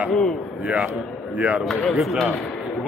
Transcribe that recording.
Yeah. Good job.